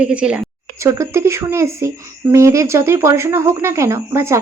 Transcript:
রেখেছিলাম। ছোটোর থেকে শুনে এসেছি, মেয়েদের যতই পড়াশোনা হোক না কেন বা।